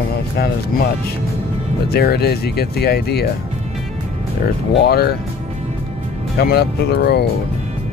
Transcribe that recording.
It's not as much, but there it is. You get the idea. There's water coming up to the road.